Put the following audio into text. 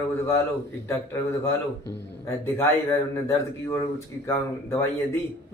को दिखा लो, एक डॉक्टर को दिखा लो। मैं दिखाई, वह उन्होंने दर्द की और उसकी काम दवाइयाँ दी।